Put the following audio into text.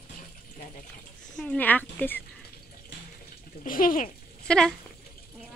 Gak ada guys. Ini artis. Sudah.